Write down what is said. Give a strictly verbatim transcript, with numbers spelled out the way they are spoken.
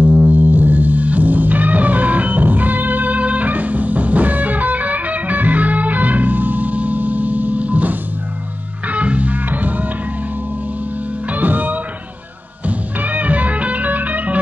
(no speech)